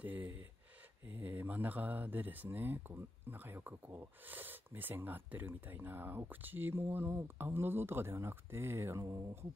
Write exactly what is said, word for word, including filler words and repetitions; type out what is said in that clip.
て、えー、真ん中でですね、こう仲良くこう目線が合ってるみたいな、お口もあの、あうんの像とかではなくて、あの、ほ